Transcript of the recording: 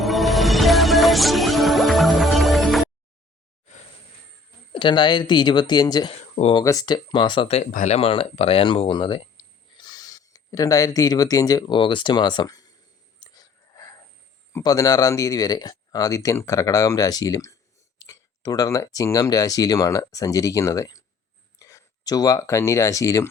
2025 August മാസത്തെ ഫലമാണ് പറയാൻ പോകുന്നത്. 2025 ഓഗസ്റ്റ് മാസം 16-ാം തീയതി വരെ ആദിത്യൻ കർക്കടകം രാശിയിലും തുടർന്ന് ചിങ്ങം രാശിയിലുമാണ് സഞ്ചരിക്കുന്നത്. ചൊവ്വ കന്നിരാശിയിലും.